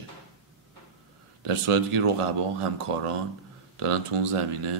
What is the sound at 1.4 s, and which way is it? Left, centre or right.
Speech, right.